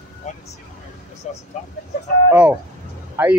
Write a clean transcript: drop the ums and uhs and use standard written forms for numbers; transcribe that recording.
I didn't see it. I saw the top. Oh, I.